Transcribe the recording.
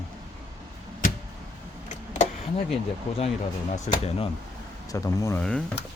만약에 이제 고장이라도 났을 때는 자동문을.